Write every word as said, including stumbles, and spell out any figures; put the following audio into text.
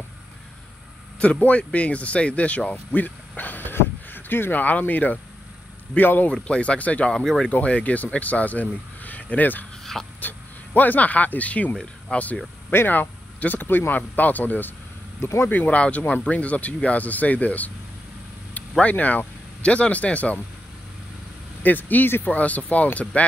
To the point being is to say this, y'all. We, excuse me, I don't mean to be all over the place. Like I said, y'all, I'm getting ready to go ahead and get some exercise in me. And it's hot. Well, it's not hot, it's humid out here. But anyhow, just to complete my thoughts on this, the point being what I just want to bring this up to you guys to say this. Right now, just understand something. It's easy for us to fall into bad